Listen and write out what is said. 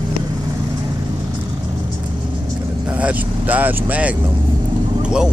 Got a Dodge Magnum. Glow.